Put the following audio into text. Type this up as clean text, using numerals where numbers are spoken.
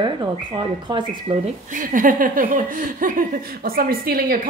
Or car, your car's exploding, or somebody's stealing your car.